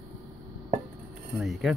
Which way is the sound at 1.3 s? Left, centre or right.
Centre.